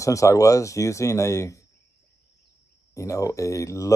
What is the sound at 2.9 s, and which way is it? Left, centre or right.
Speech, left.